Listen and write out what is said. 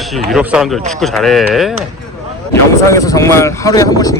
유럽 사람들 축구 잘해. 영상에서 정말 하루에 한 번씩.